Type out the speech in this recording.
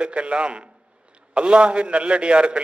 அல்லாஹ்வின் நல்லடியார்கள்.